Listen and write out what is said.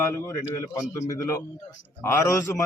2019లో ఆ రోజు.